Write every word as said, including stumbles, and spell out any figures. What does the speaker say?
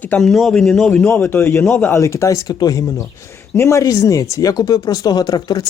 Там новий, не новий, нове то є нове, але китайське то гімно. Нема різниці. Я купив простого тракторця.